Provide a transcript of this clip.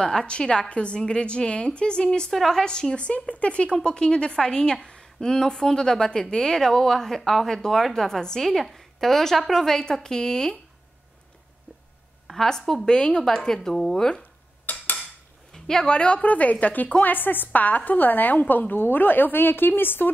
A tirar aqui os ingredientes e misturar o restinho. Sempre fica um pouquinho de farinha no fundo da batedeira ou ao redor da vasilha. Então eu já aproveito aqui, raspo bem o batedor. E agora eu aproveito aqui com essa espátula, né, um pão duro, eu venho aqui e misturo.